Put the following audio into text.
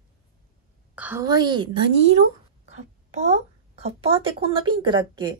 かわいい。何色？カッパー？カッパーってこんなピンクだっけ？